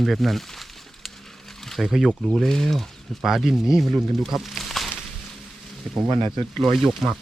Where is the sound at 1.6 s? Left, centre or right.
Centre.